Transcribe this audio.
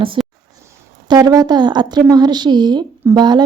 తర్వాత అత్రి మహర్షి బాల.